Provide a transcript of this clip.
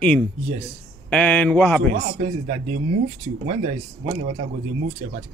In. Yes. And what happens? So what happens is that they move to, when the water goes, they move to a particular.